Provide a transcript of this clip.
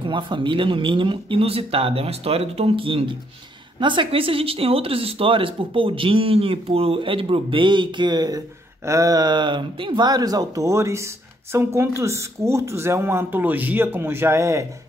Com uma família, no mínimo, inusitada. É uma história do Tom King. Na sequência, a gente tem outras histórias por Paul Dini, por Ed Brubaker, tem vários autores. São contos curtos, é uma antologia, como já é.